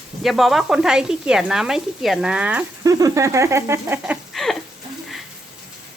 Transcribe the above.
อย่าบอกว่าคนไทยขี้เกียจนะ ไม่ขี้เกียจนะ